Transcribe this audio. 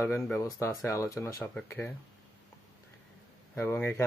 পারবেন, ব্যবস্থা আছে আলোচনা সাপেক্ষে। এবং এখানে।